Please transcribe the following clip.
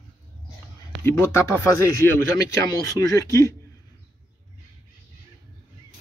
E botar pra fazer gelo. Já meti a mão suja aqui.